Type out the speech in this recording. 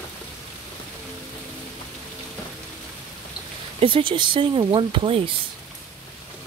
Is it just sitting in one place?